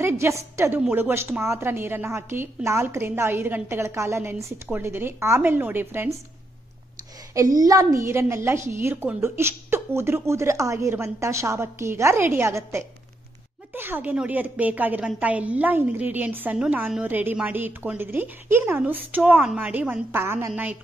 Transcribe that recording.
Just ಅದು ಮುಳುಗುವಷ್ಟು ಮಾತ್ರ ನೀರನ್ನು ಹಾಕಿ 4ರಿಂದ 5 ಗಂಟೆಗಳ ಕಾಲ ನೆನೆಸಿಟ್ಕೊಂಡಿದ್ದೀನಿ. ಆಮೇಲೆ ನೋಡಿ ಫ್ರೆಂಡ್ಸ್, ಎಲ್ಲ ನೀರನ್ನೆಲ್ಲ ಹೀರ್ಕೊಂಡು ಇಷ್ಟು ಉದುರು ಉದುರು ಆಗಿರುವಂಥ ಶಾವಕ್ಕಿ ಈಗ ರೆಡಿ ಆಗುತ್ತೆ. ಮತ್ತು ಹಾಗೆ ನೋಡಿ, ಅದಕ್ಕೆ ಬೇಕಾಗಿರುವಂಥ ಎಲ್ಲ ಇಂಗ್ರೀಡಿಯೆಂಟ್ಸನ್ನು ನಾನು ರೆಡಿ ಮಾಡಿ ಇಟ್ಕೊಂಡಿದ್ದೀನಿ. ಈಗ ನಾನು ಸ್ಟೋವ್ ಆನ್ ಮಾಡಿ ಒಂದು ಪ್ಯಾನನ್ನು.